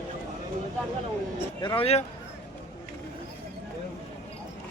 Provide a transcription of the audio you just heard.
ఏ Ramayya?